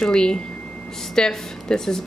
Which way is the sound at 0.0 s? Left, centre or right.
Centre.